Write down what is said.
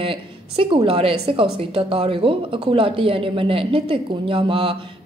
စစ်ကူလာတဲ့စစ်ကောင်စီတပ်သားတွေကို အခုလတရက်နေ့မနက် နှစ်သစ်ကူညမှာ